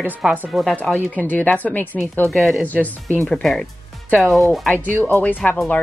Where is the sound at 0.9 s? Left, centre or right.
Left.